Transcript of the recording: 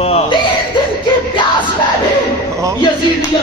3 दिन की प्यास में भी यजीदियत।